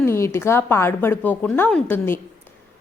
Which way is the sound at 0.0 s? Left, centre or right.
Centre.